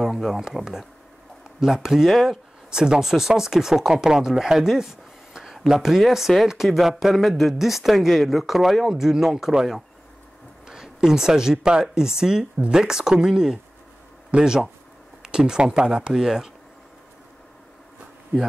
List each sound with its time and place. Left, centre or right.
0.0 s speech: centre